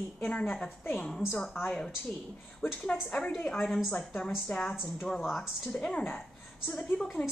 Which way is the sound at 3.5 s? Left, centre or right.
Centre.